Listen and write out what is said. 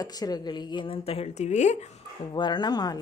ಅಕ್ಷರಗಳಿಗೆ ಏನಂತ ಹೇಳ್ತೀವಿ? ವರ್ಣಮಾಲೆ.